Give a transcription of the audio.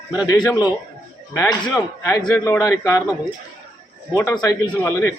మన దేశంలో మ్యాక్సిమం యాక్సిడెంట్లు అవ్వడానికి కారణము మోటార్ సైకిల్స్ వల్లనే.